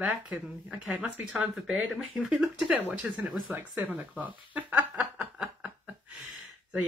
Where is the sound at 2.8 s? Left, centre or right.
Right.